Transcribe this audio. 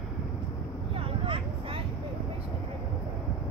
Yeah, I know. We're basically at your hotel.